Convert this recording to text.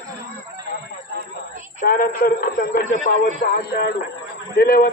त्यानंतर संघर्ष पावरचा हा खेळाडू 11.